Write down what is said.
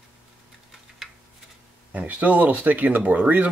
And he's still a little sticky in the bore. The reason